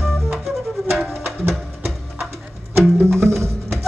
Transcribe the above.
(no speech)